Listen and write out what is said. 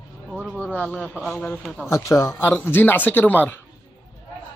ওর গরু আলগা আলগা রূপের কাম। আচ্ছা, আর জিন আছে কিরম আর?